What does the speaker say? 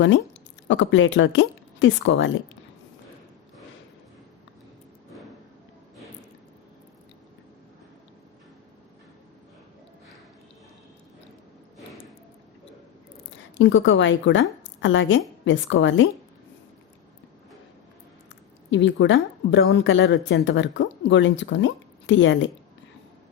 ఒక ప్లేట్లోకి తీసుకోవాలి. ఇంకొక వాయి కూడా అలాగే వేసుకోవాలి. ఇవి కూడా బ్రౌన్ కలర్ వచ్చేంత వరకు గోళించుకొని తీయాలి.